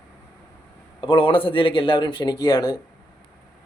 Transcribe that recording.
അപ്പോൾ ഓണസദ്യയിലേക്ക് എല്ലാവരും ക്ഷണിക്കുകയാണ്.